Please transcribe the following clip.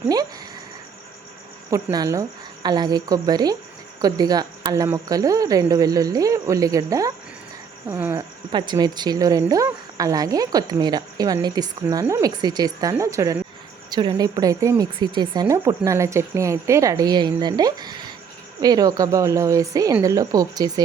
పుట్నాలు, అలాగే కొబ్బరి, కొద్దిగా అల్లం ముక్కలు, 2 వెల్లుల్లి, ఉల్లిగడ్డ, పచ్చిమిర్చీలు 2, అలాగే కొత్తిమీర, ఇవన్నీ తీసుకున్నాను. మిక్సీ చేస్తాను. చూడండి, ఇప్పుడైతే మిక్సీ చేశాను. పుట్నాల చట్నీ అయితే రెడీ అయిందండి. వేరే ఒక బౌల్లో వేసి ఇందులో పోపు చేసే.